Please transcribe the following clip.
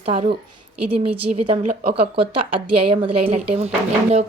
ఇది మీ జీవితంలో ఒక కొత్త అధ్యాయం మొదలైనట్టే ఉంటుంది. ఎన్నో.